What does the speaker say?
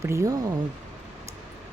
எப்படியோ.